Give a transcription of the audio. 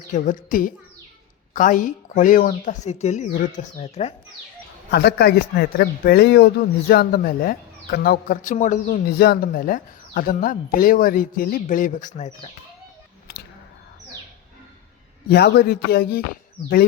ಒತ್ತಿ ಕಾಯಿ ಕೊಳೆಯುವಂಥ ಸ್ಥಿತಿಯಲ್ಲಿ ಇರುತ್ತೆ ಸ್ನೇಹಿತರೆ. ಅದಕ್ಕಾಗಿ ಸ್ನೇಹಿತರೆ, ಬೆಳೆಯೋದು ನಿಜ ಅಂದ ಮೇಲೆ, ನಾವು ಖರ್ಚು ಮಾಡೋದು ನಿಜ ಅಂದ ಮೇಲೆ ಅದನ್ನು ಬೆಳೆಯುವ ರೀತಿಯಲ್ಲಿ ಬೆಳೆಯಬೇಕು ಸ್ನೇಹಿತರೆ. ಯಾವ ರೀತಿಯಾಗಿ ಬೆಳೆ.